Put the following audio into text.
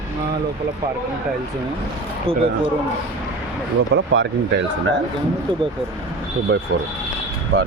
లోపల parking tiles 2x4 ఉన్నాయి. లోపల పార్కింగ్ టైల్స్ ఉన్నాయి. పార్కింగ్ 2x4 ఉన్నాయి. 2x4.